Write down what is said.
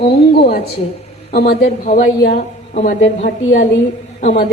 অঙ্গ আছে, আমাদের ভাওয়াইয়া, আমাদের ভাটিয়ালি, আমাদের।